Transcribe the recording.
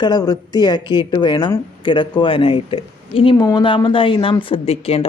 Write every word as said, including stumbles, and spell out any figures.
വൃത്തിയാക്കിയിട്ട് വേണം കിടക്കുവാനായിട്ട്. ഇനി മൂന്നാമതായി നാം ശ്രദ്ധിക്കേണ്ട.